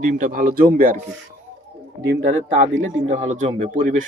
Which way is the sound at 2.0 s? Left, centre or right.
Right.